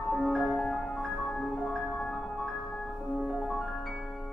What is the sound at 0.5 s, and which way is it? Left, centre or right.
Music, centre.